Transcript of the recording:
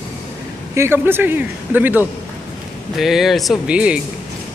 Here, come closer here. In the middle. There, it's so big.